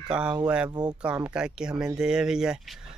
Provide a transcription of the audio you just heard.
कहा हुआ है वो काम करके हमें दे रही है।